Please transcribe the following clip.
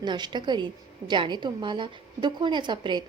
नष्ट करीन. ज्याने तुम्हाला दुखवण्याचा प्रयत्न.